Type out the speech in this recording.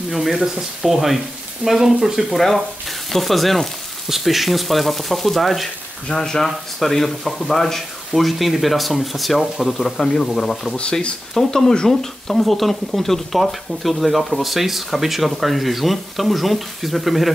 Meu medo é essas porra aí. Mas vamos torcer por ela. Tô fazendo os peixinhos para levar pra faculdade. Já já estarei indo pra faculdade. Hoje tem liberação miofascial com a doutora Camila, vou gravar pra vocês. Então tamo junto, tamo voltando com conteúdo top, conteúdo legal pra vocês. Acabei de chegar do cardio em jejum. Tamo junto, fiz minha primeira